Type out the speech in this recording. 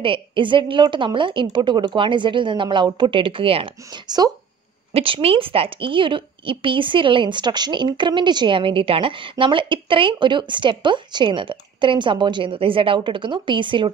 ഇസഡിലോട്ട് നമ്മൾ ഇൻപുട്ട് കൊടുക്കുകയാണ്, ഇസഡിൽ നിന്ന് നമ്മൾ ഔട്ട്പുട്ട് എടുക്കുകയാണ്. So which means that ഈ PCയിലുള്ള ഇൻസ്ട്രക്ഷൻ ഇൻക്രിമെൻറ്റ് ചെയ്യാൻ വേണ്ടിയിട്ടാണ് നമ്മൾ ഇത്രയും ഒരു സ്റ്റെപ്പ് ചെയ്യുന്നത്, ഇത്രയും സംഭവം ചെയ്യുന്നത്. ഇസഡ് ഔട്ട് എടുക്കുന്നു, PCയിലോട്ട്.